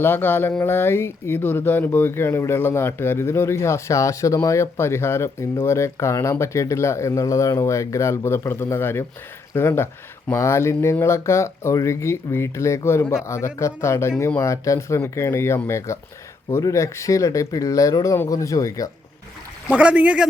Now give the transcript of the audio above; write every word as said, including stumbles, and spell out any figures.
കാലാകാലങ്ങളായി ഈ ദുരിതം അനുഭവിക്കുകയാണ് ഇവിടെയുള്ള നാട്ടുകാർ. ഇതിനൊരു ശാ- ശാശ്വതമായ പരിഹാരം ഇന്നുവരെ കാണാൻ പറ്റിയിട്ടില്ല എന്നുള്ളതാണ് ഭയങ്കര അത്ഭുതപ്പെടുത്തുന്ന കാര്യം. ഇത് കണ്ട, മാലിന്യങ്ങളൊക്കെ ഒഴുകി വീട്ടിലേക്ക് വരുമ്പോൾ അതൊക്കെ തടഞ്ഞ് മാറ്റാൻ ശ്രമിക്കുകയാണ് ഈ അമ്മയൊക്കെ. ഒരു രക്ഷയില്ലട്ടെ. ഈ പിള്ളേരോട് നമുക്കൊന്ന് ചോദിക്കാം. മക്കളെ, നിങ്ങൾക്ക്.